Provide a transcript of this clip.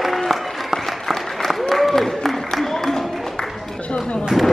Chosen one.